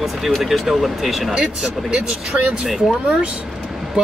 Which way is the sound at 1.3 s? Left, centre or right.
Right.